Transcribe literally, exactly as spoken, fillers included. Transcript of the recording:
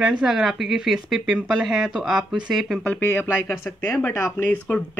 Friends, अगर आपके face पे पिंपल है तो आप इसे पिंपल पे अप्लाई कर सकते हैं, बट आपने इसको।